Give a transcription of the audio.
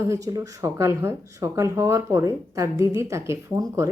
হয়েছিল। সকাল হয়, সকাল হওয়ার পরে তার দিদি তাকে ফোন করে।